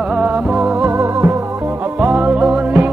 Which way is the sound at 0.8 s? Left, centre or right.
Right.